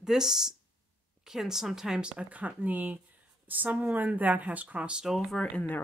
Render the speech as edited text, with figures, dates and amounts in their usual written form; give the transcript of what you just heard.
This can sometimes accompany someone that has crossed over in their